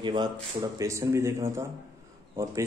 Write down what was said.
के बाद थोड़ा पेशेंट भी देखना था और।